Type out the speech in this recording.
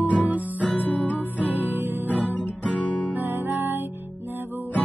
Used to feel, but I never.